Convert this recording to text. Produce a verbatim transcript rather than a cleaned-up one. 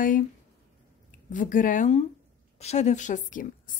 W grę przede wszystkim.